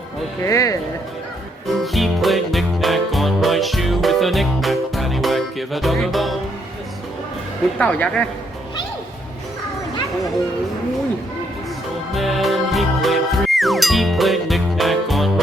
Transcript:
โอเค He played knick-knack on my shoe with a knick-knack, paddywhack, give a dog a bone. คุณเต่ายักษ์ไงโอ้โห This old man, he played three. He played knick-knack on